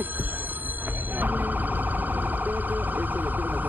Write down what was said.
Todo esto lo.